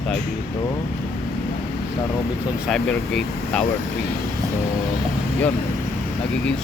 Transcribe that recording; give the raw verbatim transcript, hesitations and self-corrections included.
Tayo dito sa Robinson Cybergate Tower three. So, yun. Nagiging